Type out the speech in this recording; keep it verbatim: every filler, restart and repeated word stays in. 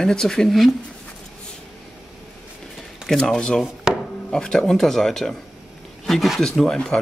Zu finden. Genauso auf der Unterseite. Hier gibt es nur ein paar